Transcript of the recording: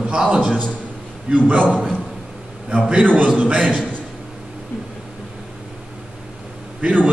Apologist, you welcome it. Now, Peter was an evangelist. Peter